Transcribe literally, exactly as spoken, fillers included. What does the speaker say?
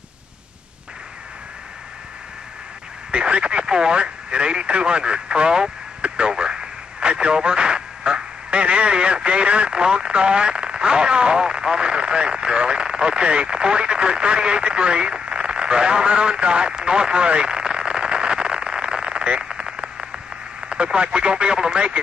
sixty-four at eighty-two hundred. Pro. Pitch over. Pitch over. Huh? And here it is, Gator, Lone Star. Right on. Call, call me the thing, Charlie. Okay, forty degrees, thirty-eight degrees. Right down right on dot, north ray. Okay. Looks like we're gonna be able to make it.